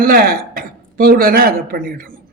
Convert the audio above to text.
நல்லா பவுடராக அதை பண்ணிடணும்.